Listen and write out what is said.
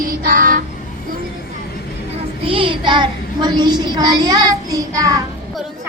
का? असती तर मुलगी शिकली असती का? करून.